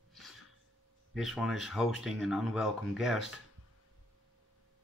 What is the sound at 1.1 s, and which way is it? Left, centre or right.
Speech, centre.